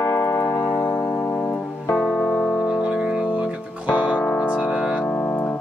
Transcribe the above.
I'm not even gonna look at the clock. What's it at?